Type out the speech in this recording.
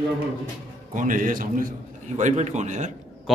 कौन है ये सामने से? ये वाइट वाइट कौन है यार?